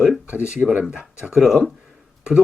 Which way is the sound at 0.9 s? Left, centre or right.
Centre.